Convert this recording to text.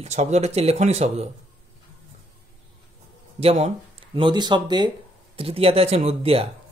শব্দটা হচ্ছে লেখনী শব্দ। যেমন নদী শব্দে তৃতীয়াতে আছে নদ্যা।